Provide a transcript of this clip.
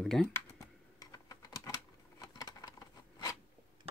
The game.